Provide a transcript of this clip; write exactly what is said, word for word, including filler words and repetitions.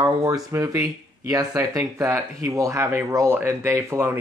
Wars movie. Yes, I think that he will have a role in Dave Filoni's.